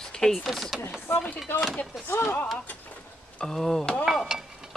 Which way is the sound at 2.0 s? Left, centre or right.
Left.